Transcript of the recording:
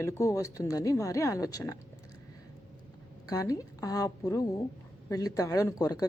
మెలకువ వస్తుందని వారి ఆలోచన. కానీ ఆ పురుగు వెళ్ళి తాడును కొరక.